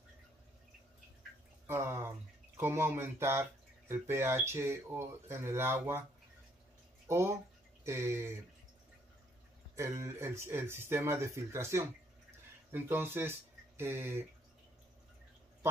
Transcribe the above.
Cómo aumentar el pH en el agua o el sistema de filtración. Entonces,